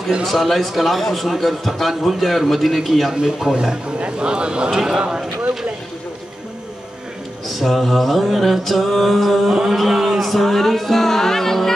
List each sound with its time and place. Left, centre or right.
0.2 s a man's voice: centre
4.0 s speech: right
7.4 s a man's voice: centre
9.8 s music: centre